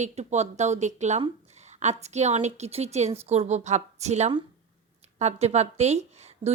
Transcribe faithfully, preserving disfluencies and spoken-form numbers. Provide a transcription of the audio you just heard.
একটু পর্দাও দেখলাম। আজকে অনেক কিছুই চেঞ্জ করব ভাবছিলাম, ভাবতে ভাবতেই দুই।